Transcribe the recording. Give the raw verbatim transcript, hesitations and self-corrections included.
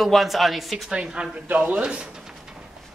One's only sixteen hundred dollars.